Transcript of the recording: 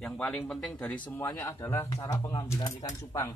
Yang paling penting dari semuanya adalah cara pengambilan ikan cupang.